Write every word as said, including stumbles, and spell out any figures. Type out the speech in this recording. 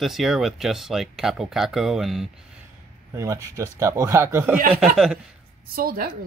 This year with just like Kaapo Kakko and pretty much just Kaapo Kakko. Yeah. Sold out really.